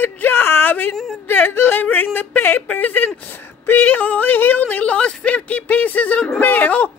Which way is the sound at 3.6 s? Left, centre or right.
Left.